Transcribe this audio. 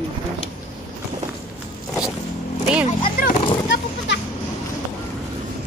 Tingin. Ay, Andrew, saan ka pupunta?